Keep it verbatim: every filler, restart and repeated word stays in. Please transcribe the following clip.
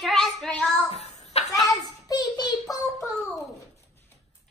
Terrestrial says pee pee poo poo.